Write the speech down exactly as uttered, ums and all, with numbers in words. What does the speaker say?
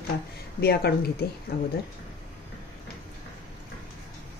बिया काढून घेते अगोदर.